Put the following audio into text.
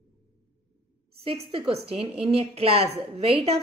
Sixth question, in a class, weight of